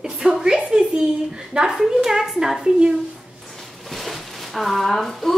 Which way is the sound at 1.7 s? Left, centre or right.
Centre.